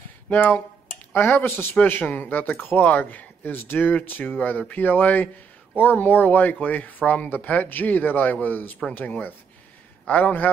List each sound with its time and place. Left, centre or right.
1.1 s speech: left
10.0 s speech: left